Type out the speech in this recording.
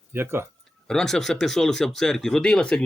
Яка? Раніше все писалося в церкві, родилася.